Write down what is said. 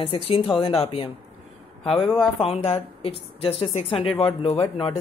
And 16,000 RPM. However, I found that it's just a 600 watt blower, not a